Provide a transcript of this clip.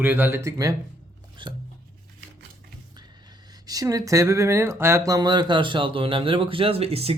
Burayı da hallettik mi? Güzel. Şimdi TBMM'nin ayaklanmalara karşı aldığı önlemlere bakacağız ve